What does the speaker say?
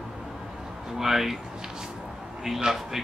The way he loved people.